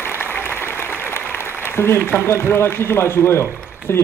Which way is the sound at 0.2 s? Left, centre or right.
Left.